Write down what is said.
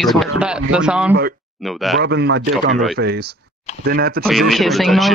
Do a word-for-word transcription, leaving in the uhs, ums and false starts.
That the song? No, that. Rubbing my dick on their face. Then at the kissing noise.